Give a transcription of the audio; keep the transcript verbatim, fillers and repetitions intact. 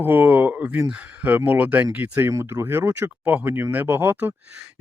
Він е, молоденький, це йому другий рочок, пагонів небагато.